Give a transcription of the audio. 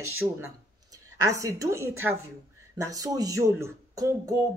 Show now. As he do interview, na so Yul come go.